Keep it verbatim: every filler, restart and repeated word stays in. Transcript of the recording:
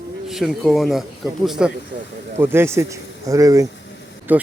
Шинкована капуста по десять гривень. То.